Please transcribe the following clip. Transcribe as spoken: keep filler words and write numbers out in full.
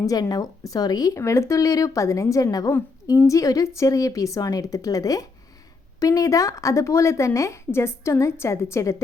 അഞ്ചെണ്ണവും sorry വെളുത്തുള്ളി ഒരു പതിനഞ്ചെണ്ണവും ഇഞ്ചി ഒരു ചെറിയ പീസുമാണ് എടുത്തിട്ടുള്ളത്. പിന്നെ ഇതാ അതുപോലെ തന്നെ ജസ്റ്റ് ഒന്ന് ചതച്ചെടുത്ത്.